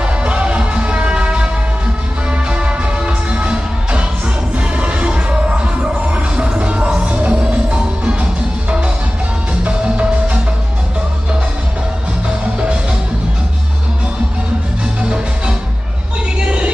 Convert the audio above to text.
Oye, qué